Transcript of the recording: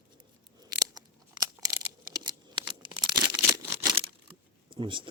Ось.